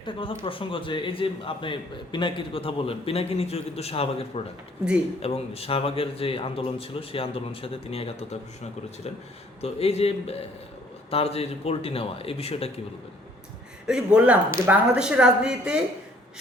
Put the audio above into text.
একটা কথা প্রসঙ্গ যে এই যে আপনি পিনাকির কথা বললেন, পিনাকি নিজেও কিন্তু শাহবাগের প্রোডাক্ট। জি। এবং শাহবাগের যে আন্দোলন ছিল সেই আন্দোলনের সাথে তিনি একাত্মতা ঘোষণা করেছিলেন। তো এই যে তার যে পোল্টি নেওয়া, এই বিষয়টা কি বলবেন? ওই যে বললাম যে বাংলাদেশের রাজনীতিতে